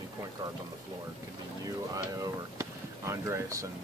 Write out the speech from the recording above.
Point guards on the floor. It could be you, Ayo, or Andres, and